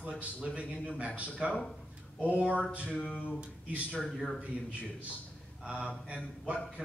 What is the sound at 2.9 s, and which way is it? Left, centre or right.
Speech, left.